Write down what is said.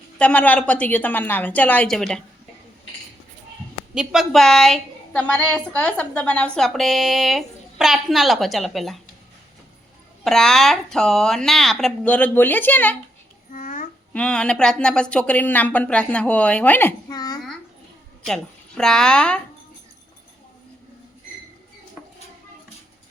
તમારો વારો પતી ગયો, તમારે ના આવે. ચલો, આવી જાઓ બેટા. દીપકભાઈ, તમારે કયો શબ્દ બનાવશું આપણે? પ્રાર્થના લખો. ચલો, પહેલા પ્રાર્થના. આપણે દરરોજ બોલીએ છીએ ને? હા. અને પ્રાર્થના પછી છોકરીનું નામ પણ પ્રાર્થના હોય, હોય ને? હા. ચલો, પ્રા.